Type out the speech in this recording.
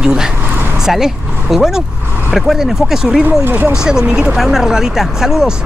Ayuda. ¿Sale? Pues bueno, recuerden, enfoque su ritmo y nos vemos este dominguito para una rodadita. Saludos.